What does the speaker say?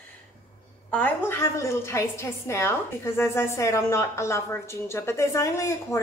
I will have a little taste test now because, as I said, I'm not a lover of ginger, but there's only a quarter